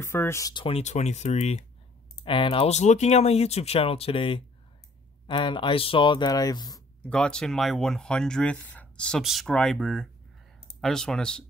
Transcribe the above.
1st, 2023, and I was looking at my YouTube channel today, and I saw that I've gotten my 100th subscriber. I just want to